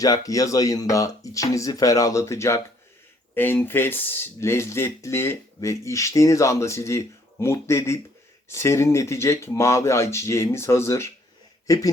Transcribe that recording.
Yaz ayında içinizi ferahlatacak, enfes, lezzetli ve içtiğiniz anda sizi mutlu edip serinletecek mavi ay içeceğimiz hazır. Hepiniz